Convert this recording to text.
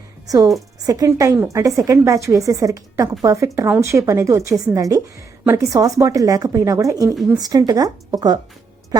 So second time అంటే second batch వేసేసరికి నాకు perfect round shape అనేది వచ్చేసిందండి. మనకి సాస్ బాటిల్ లేకపోయినా కూడా ఇన్స్టెంట్గా ఒక